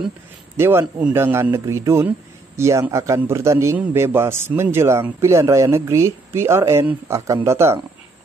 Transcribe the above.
Dewan Undangan Negeri DUN yang akan bertanding bebas menjelang pilihan raya negeri PRN akan datang.